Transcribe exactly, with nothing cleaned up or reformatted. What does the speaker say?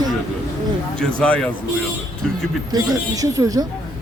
Ceza yazılıyordu. Türkü bitti. Peki bir şey söyleyeceğim.